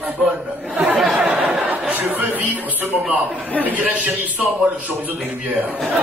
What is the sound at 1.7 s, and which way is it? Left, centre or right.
Speech, right.